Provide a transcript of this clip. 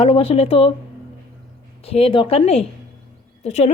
ভালোবাসলে তো খেয়ে দরকার নেই। তো চলুন।